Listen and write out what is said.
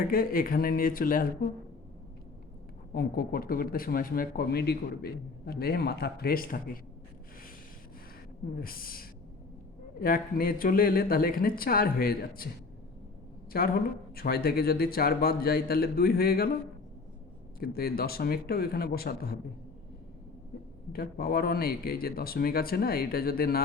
এখানে নিয়ে চলে আসবো। অঙ্ক করতে করতে সময় সময় কমেডি করবে, তাহলে মাথা ফ্রেশ থাকে। বেশ, 1 নিয়ে চলে এলে তাহলে এখানে 4 হয়ে যাচ্ছে, 4 হলো। 6 থেকে যদি 4 বাদ যায় তাহলে 2 হয়ে গেল, কিন্তু এই দশমিকটাও এখানে বসাতে হবে। এটার পাওয়ার অনেক, এই যে দশমিক আছে না, এটা যদি না।